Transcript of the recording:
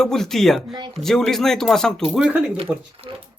बोलती या. जेवलीच नाही, तुम्हाला सांगतो. गोळी खाली का दुपारची?